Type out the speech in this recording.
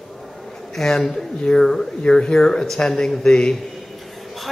And you're here attending the